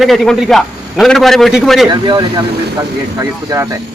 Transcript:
കയറ്റിക്കൊണ്ടിരിക്കുക. നിങ്ങൾ ഇങ്ങോട്ട് പോരെ, വീട്ടിലേക്ക് പോരെ. इसको चलाते हैं।